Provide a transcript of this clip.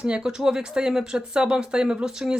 Jako człowiek stajemy przed sobą, stajemy w lustrze, nie.